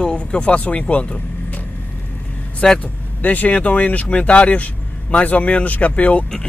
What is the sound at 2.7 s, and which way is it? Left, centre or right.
Speech, left.